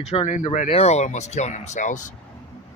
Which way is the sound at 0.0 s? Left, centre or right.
Left.